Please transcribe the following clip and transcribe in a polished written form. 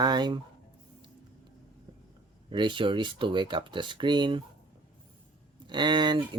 Time, raise your wrist to wake up the screen, and